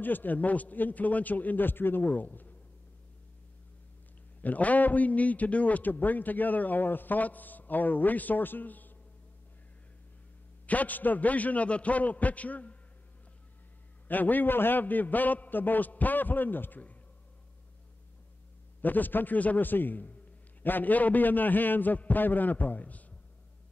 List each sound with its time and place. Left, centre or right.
0.0 s a man's voice: left
2.0 s a man's voice: left
4.4 s a man's voice: left
10.7 s a man's voice: left
14.0 s a man's voice: left
18.8 s a man's voice: left